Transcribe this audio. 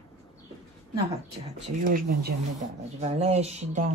No chodźcie, chodźcie, już będziemy dawać. Walesi.